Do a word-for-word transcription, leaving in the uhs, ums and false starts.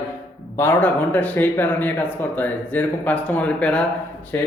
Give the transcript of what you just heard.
বারোটা ঘন্টা সেই প্যারা নিয়ে কাজ করতে হয়, যেরকম কাস্টমারের প্যারা সেই।